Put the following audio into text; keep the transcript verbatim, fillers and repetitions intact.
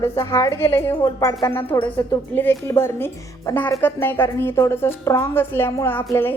थोडंसं हार्ड गेलं हे होल पाडताना, थोडंसं तुटली देखील भरणी, पण हरकत नाही, कारण ही थोडंसं स्ट्रॉंग असल्यामुळं आपल्याला.